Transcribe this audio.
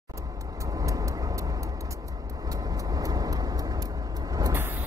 (no speech)